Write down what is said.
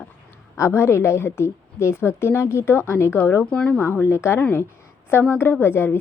આભા રેલાઈ હતી. દેશભક્તિના ગીતો અને ગૌરવપૂર્ણ માહોલને કારણે સમગ્ર બજાર.